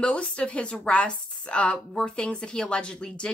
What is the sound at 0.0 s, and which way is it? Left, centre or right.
A woman's voice, left.